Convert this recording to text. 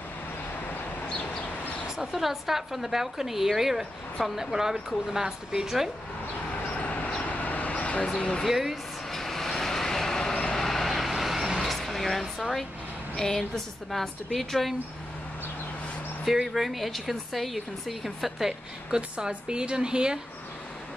So I thought I'd start from the balcony area, from what I would call the master bedroom. Those are your views. I'm just coming around, sorry. And this is the master bedroom. Very roomy, as you can see. You can see you can fit that good sized bed in here.